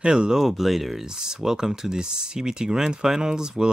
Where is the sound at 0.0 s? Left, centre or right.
Centre.